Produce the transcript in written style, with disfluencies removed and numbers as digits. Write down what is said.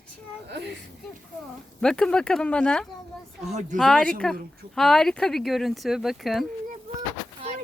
Bakın bakalım bana. Aha, gözümü Harika. açamıyorum. Çok Harika bir görüntü. Bakın.